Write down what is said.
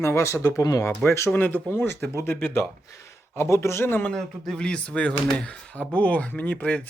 Ваша допомога, бо якщо ви не допоможете, буде біда. Або дружина мене туди в ліс вигоне, або мені прийдеться.